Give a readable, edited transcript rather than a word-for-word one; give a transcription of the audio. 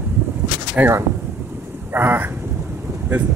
Hang on. There's